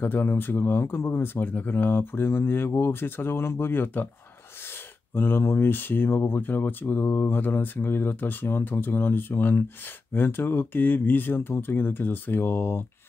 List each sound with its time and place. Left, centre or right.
0.0 s speech: left
5.1 s speech: left